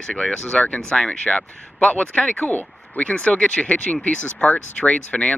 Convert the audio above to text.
Basically, this is our consignment shop. But what's kind of cool, we can still get you hitching pieces, parts, trades, finance.